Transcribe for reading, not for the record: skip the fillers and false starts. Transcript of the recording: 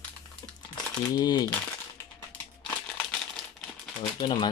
Astig. So, ito naman.